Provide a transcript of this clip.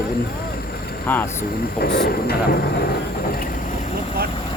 5060นะครับ